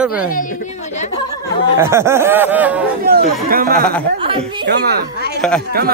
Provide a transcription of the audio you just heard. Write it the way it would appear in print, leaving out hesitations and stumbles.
Cama, cama, cama.